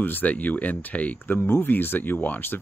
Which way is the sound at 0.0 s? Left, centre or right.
Left.